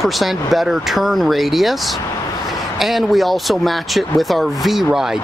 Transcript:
Better turn radius. And we also match it with our V-Ride.